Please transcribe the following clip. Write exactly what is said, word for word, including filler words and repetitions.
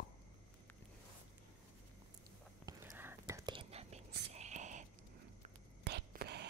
Đầu tiên là mình sẽ test về.